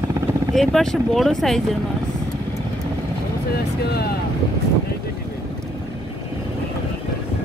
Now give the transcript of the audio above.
এই পাশে বড় সাইজের মাছ।